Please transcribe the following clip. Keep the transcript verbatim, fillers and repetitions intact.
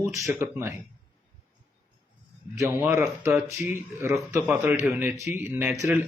शकत नाही. जेव्हा रक्ताची रक्त पातळ ठेवण्याची नॅचरल.